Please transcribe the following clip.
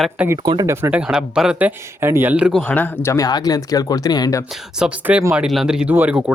ಕರೆಕ್ಟಾಗಿ ಇಟ್ಕೊಂಡ್ರೆ ಡೆಫಿನೆಟಾಗಿ ಹಣ ಬರುತ್ತೆ. ಆ್ಯಂಡ್ ಎಲ್ರಿಗೂ ಹಣ ಜಮೆ ಆಗಲಿ ಅಂತ ಕೇಳ್ಕೊಳ್ತೀನಿ. ಆ್ಯಂಡ್ ಸಬ್ಸ್ಕ್ರೈಬ್ ಮಾಡಿಲ್ಲ ಅಂದರೆ ಇದುವರೆಗೂ ಕೂಡ.